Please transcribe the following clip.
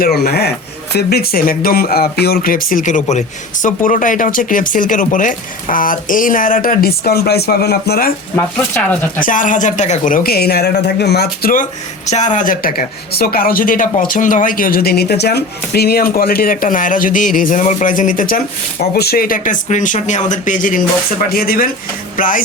ওড়না, হ্যাঁ, fabric same, একদম পিওর ক্রেপ সিল্কের উপরে। সো পুরোটা এটা হচ্ছে ক্রেপ সিল্কের উপরে। আর এই নায়রাটার ডিসকাউন্ট প্রাইস পাবেন আপনারা মাত্র 4000 টাকা। 4000 টাকা করে। ওকে, এই নায়রাটা থাকবে মাত্র 4000 টাকা। সো কারো যদি এটা পছন্দ হয়, কেউ যদি নিতে চান, প্রিমিয়াম কোয়ালিটির একটা নায়রা যদি রিজনেবল প্রাইসে নিতে চান, অবশ্যই এটা একটা স্ক্রিনশট নিয়ে আমাদের পেজের ইনবক্সে পাঠিয়ে দিবেন। প্রাইস।